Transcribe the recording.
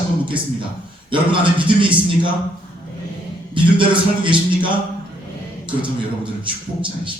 한번 묻겠습니다. 여러분 안에 믿음이 있습니까? 믿음대로 살고 계십니까? 그렇다면 여러분들은 축복자이십니다.